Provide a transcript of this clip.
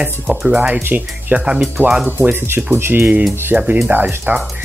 copywriting, já está habituado com esse tipo de habilidade, tá?